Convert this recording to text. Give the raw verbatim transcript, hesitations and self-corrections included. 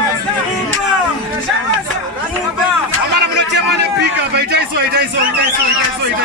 Amana munotema nepika apa, itai so, itai so, itai so, itai so, itai.